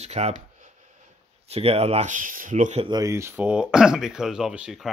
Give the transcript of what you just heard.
Cab to get a last look at these four because obviously.